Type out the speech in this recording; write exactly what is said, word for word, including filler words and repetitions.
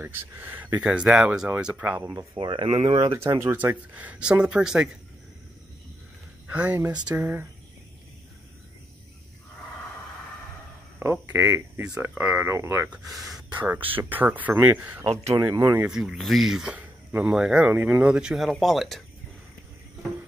Perks, because that was always a problem before. And then there were other times where it's like, some of the perks like, hi, mister. Okay. He's like, I don't like perks. A perk for me. I'll donate money if you leave. And I'm like, I don't even know that you had a wallet.